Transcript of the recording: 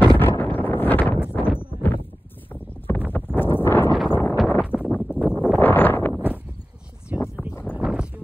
She's.